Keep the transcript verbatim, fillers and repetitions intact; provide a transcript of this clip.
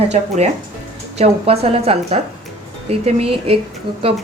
ह्याच्या पुऱ्या ज्या उपवासाला चालतात. तर इथे मी एक कप.